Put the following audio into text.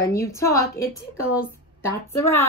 When you talk, it tickles. That's a wrap.